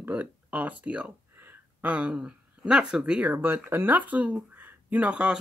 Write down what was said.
But osteo. Not severe, but enough to, you know, cause